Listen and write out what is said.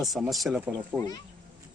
సమస్యల కొరకు.